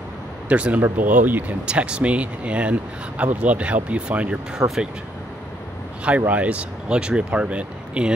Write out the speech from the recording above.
There's a number below. You can text me, and I would love to help you find your perfect high-rise luxury apartment in